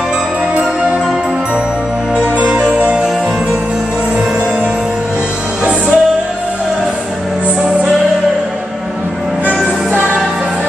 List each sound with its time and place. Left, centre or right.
2.6 s music: centre
5.6 s music: right